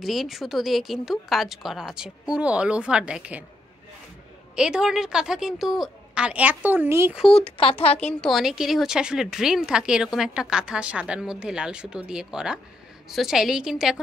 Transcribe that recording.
Green সুতো দিয়ে কিন্তু কাজ করা আছে, পুরো অল ওভার দেখেন। এই ধরনের কাঁথা কিন্তু, আর এত নিখুঁত কাঁথা কিন্তু অনেকেরই হচ্ছে আসলে ড্রিম থাকে এরকম একটা কাঁথা সাদার মধ্যে লাল সুতো দিয়ে করা। সো চাইলেই কিন্তু এখন।